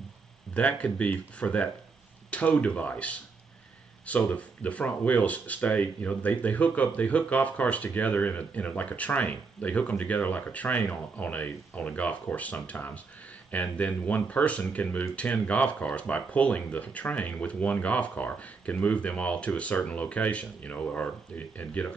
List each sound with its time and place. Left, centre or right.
0.6 s speech: centre